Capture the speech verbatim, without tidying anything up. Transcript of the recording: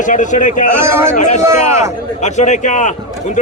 আটশো টাকা, আঠাশশো, আটশো টাকা।